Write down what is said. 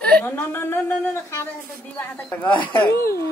न न न न न, खा रहे हैं तो विवाह।